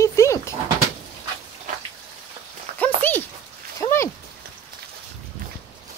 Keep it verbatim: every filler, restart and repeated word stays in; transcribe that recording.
You think? Come see. Come on.